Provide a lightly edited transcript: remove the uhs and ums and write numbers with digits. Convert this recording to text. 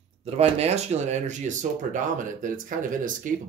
The divine masculine energy is so predominant that it's kind of inescapable.